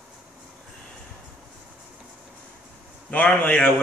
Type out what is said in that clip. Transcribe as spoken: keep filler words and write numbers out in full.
Normally I would.